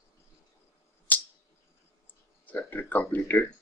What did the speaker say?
That trick completed.